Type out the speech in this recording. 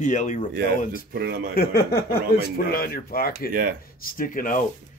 Bielli repellent. Yeah, just put it on my around my Just put it on your pocket. Yeah. Sticking out.